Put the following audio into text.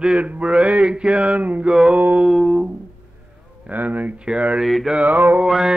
Did break and go, and it carried away.